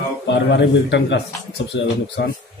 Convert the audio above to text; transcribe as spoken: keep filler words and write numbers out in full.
पारिवारिक विघटन का सबसे ज़्यादा नुकसान।